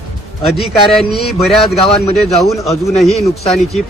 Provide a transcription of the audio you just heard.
अधिकाऱ्यांनी बऱ्याच गावांमध्ये जाऊन अजूनही नुकसानीची.